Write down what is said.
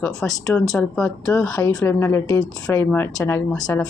First ಒಂದು ಸ್ವಲ್ಪ ಹೊತ್ತು ಹೈ ಫ್ಲೇಮ್ನಲ್ಲಿ ಇಟ್ಟು ಫ್ರೈ ಮಾಡಿ ಚೆನ್ನಾಗಿ ಮಸಾಲ.